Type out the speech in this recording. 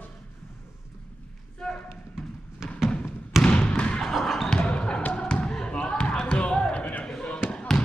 好，那就你们两个就。